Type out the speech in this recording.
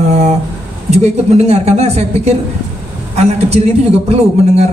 juga ikut mendengar, karena saya pikir anak kecil itu juga perlu mendengar.